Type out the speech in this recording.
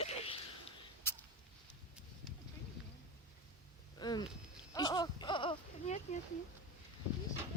О, нет, нет, нет.